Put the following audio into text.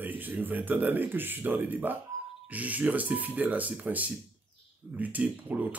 J'ai une vingtaine d'années que je suis dans les débats. Je suis resté fidèle à ces principes. Lutter pour le